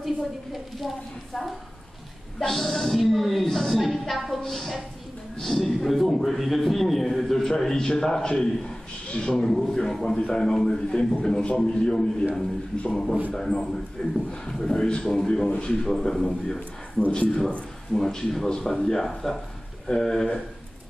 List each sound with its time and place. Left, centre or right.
0.0 s a man's voice: centre